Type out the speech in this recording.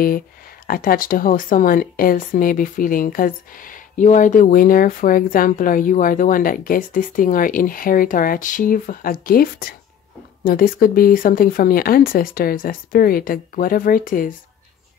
Attached to how someone else may be feeling, because you are the winner, for example, or you are the one that gets this thing or inherit or achieve a gift. Now, this could be something from your ancestors, a spirit, whatever it is.